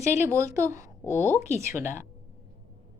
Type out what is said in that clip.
চাইলে বলতো, ও কিছু না।